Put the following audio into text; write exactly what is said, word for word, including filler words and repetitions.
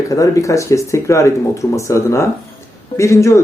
Kadar birkaç kez tekrar edeyim oturması adına. Birinci.